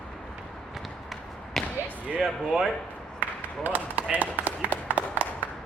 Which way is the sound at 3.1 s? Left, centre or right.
Right.